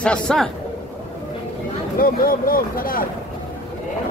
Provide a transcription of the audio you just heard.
Sasa. Belum, sadar.